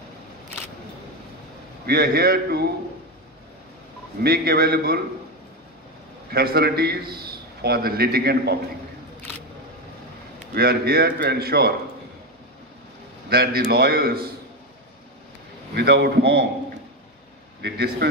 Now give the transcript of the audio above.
We are here to make available facilities for the litigant public. We are here to ensure that the lawyers, without whom the dispensation